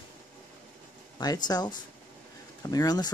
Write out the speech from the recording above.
by itself, coming around the